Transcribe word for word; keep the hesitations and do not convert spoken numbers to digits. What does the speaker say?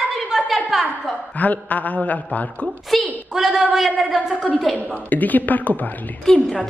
Mi porti al parco. Al, al, al parco? Sì, quello dove voglio andare da un sacco di tempo. E di che parco parli? Timtrod.